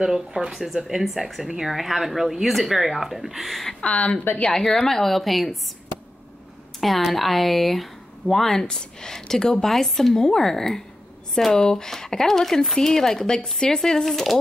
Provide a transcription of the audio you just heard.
Little corpses of insects in here. I haven't really used it very often. But yeah, here are my oil paints, and I want to go buy some more. So I gotta look and see, like seriously, this is old.